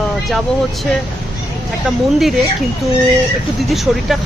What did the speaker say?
যাব হচ্ছে একটা মন্দিরে, কিন্তু একটু দিদির শরীরটা।